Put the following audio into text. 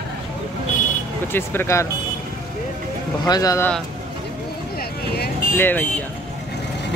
कुछ इस प्रकार बहुत ज़्यादा। ले भैया।